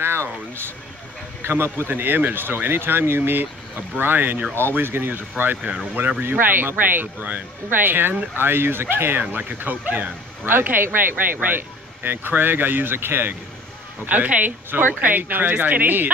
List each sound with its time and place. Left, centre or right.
0.0 s a sound: right
1.4 s speech: right
14.0 s speech: right